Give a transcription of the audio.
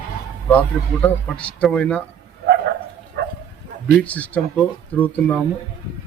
రాత్రిపూట పటిష్టమైన బీట్ సిస్టంతో తిరుగుతున్నాము.